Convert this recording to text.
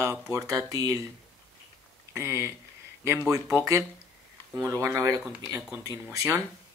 Portátil Game Boy Pocket, como lo van a ver a continuación.